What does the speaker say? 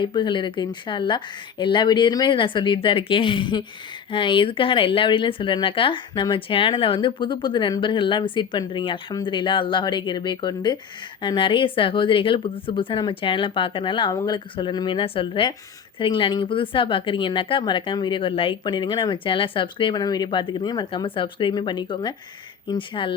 வாய்ப்புகள் இருக்குது இன்ஷா அல்லாஹ். எல்லா வீடியோலுமே நான் சொல்லிட்டு தான் இருக்கேன். எதுக்காக நான் எல்லா வீடியோலையும் சொல்கிறேன்னாக்கா, நம்ம சேனலை வந்து புது புது நண்பர்கள்லாம் விசிட் பண்ணுறீங்க. அல்ஹம்துலில்லாஹ், அல்லாஹுடைய கிருபை கொண்டு நிறைய சகோதரிகள் புதுசு புதுசாக நம்ம சேனலை பார்க்கறனால அவங்களுக்கு சொல்லணுமே தான் சொல்கிறேன். சரிங்களா? நீங்கள் புதுசாக பார்க்குறீங்கன்னாக்கா மறக்காமல் வீடியோக்கு ஒரு லைக் பண்ணிடுங்க. நம்ம சேனலை சப்ஸ்கிரைப் பண்ணாமல் வீடியோ பார்த்துக்கிறீங்க, மறக்காமல் சப்ஸ்கிரைபே பண்ணிக்கோங்க இன்ஷா அல்லாஹ்.